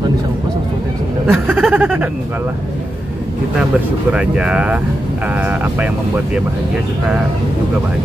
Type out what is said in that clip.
Bisa oplas sesuatu yang sedang. Enggak lah. Kita bersyukur aja, apa yang membuat dia bahagia, kita juga bahagia.